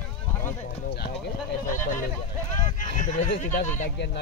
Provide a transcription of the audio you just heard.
Ball पाँव में उठा के ऐसा ऊपर ले लिया, हाथ में से सीधा सीधा किया।